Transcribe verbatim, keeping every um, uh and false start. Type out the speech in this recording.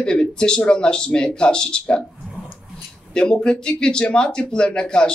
Ve taşeronlaştırmaya karşı çıkan, demokratik ve cemaat yapılarına karşı.